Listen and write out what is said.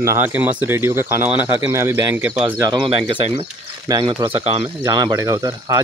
नहा के मस्त रेडी होकर खाना वाना खा के मैं अभी बैंक के पास जा रहा हूँ। मैं बैंक के साइड में, बैंक में थोड़ा सा काम है, जाना पड़ेगा उधर। आज।